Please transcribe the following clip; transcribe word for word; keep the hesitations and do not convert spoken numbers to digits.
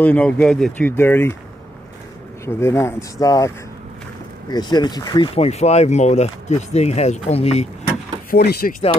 Really no good, they're too dirty, so they're not in stock. Like I said, it's a three point five motor. This thing has only forty-six thousand.